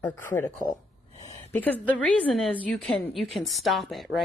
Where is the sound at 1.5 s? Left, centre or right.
Centre.